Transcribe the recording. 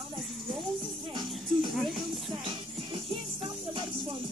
As he rolls his hand to the rhythm sound. They can't stop their legs from.